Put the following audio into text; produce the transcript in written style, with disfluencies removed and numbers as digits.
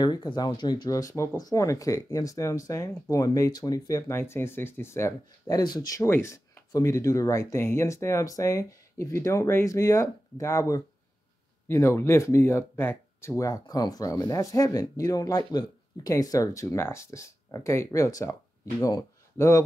Because I don't drink, drugs, smoke, or fornicate. You understand what I'm saying? Born May 25th, 1967. That is a choice for me to do the right thing. You understand what I'm saying? If you don't raise me up, God will, lift me up back to where I come from. And that's heaven. You don't like, look, you can't serve two masters. Okay? Real talk. You're going to love.